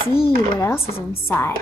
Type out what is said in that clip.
See what else is inside.